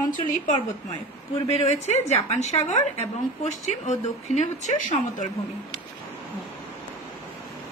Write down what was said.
অঞ্চলই পর্বতময়। পূর্বে রয়েছে জাপান সাগর এবং পশ্চিম ও দক্ষিণে হচ্ছে সমতল ভূমি।